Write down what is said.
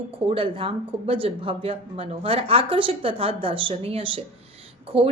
ખોડલધામ ખૂબ જ ભવ્ય, મનોહર, આકર્ષક તથા દર્શનીય છે.